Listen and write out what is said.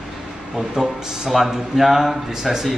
Untuk selanjutnya di sesi